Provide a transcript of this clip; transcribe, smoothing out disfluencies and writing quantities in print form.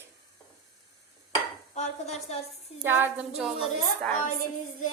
Arkadaşlar, size Yardımcı olmamı bunları ister misin? ailenizle.